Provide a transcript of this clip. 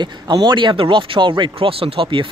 And why do you have the Rothschild Red Cross on top of your